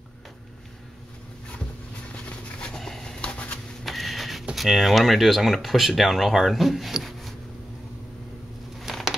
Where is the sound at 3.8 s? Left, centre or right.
Centre.